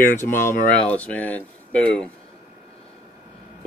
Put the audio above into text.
Here into Miles Morales, man. Boom.